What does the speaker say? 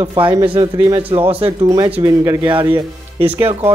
5 match में 3 match loss है, 2 match win करके आ रही है। इसके